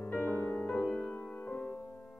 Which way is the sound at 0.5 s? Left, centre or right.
Centre.